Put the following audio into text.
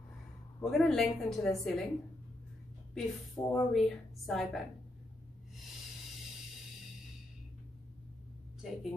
We're going to lengthen to the ceiling before we side bend. Taking